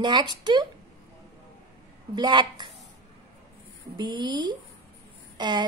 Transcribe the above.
Next, black, B.